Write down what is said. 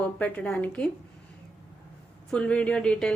పోపు పెట్టడానికి. Full video detail.